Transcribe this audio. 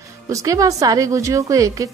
उसके बाद सारी गुजियों को एक एक